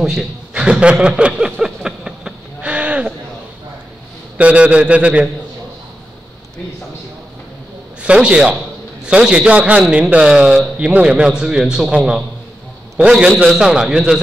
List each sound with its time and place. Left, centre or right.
0.0 s a sound: centre
4.4 s a man's voice: centre
8.0 s a man's voice: centre